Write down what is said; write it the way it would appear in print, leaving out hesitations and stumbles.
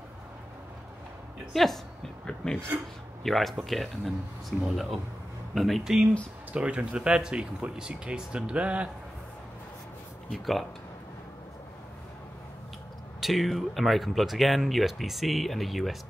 Yes. Yes, it moves. Your ice bucket and then some more little mermaid themes. Storage under the bed, so you can put your suitcases under there. You've got two American plugs again, USB-C and a USB.